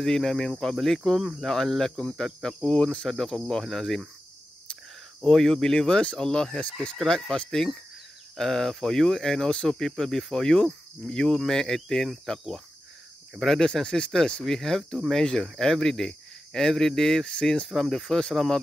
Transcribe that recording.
Min qablikum la'allakum tattaqun. Sadaqallah nazim. O you believers, Allah has prescribed fasting for you and also people before you, you may attain taqwa. Brothers and sisters, we have to measure every day. Every day since from the first Ramadan.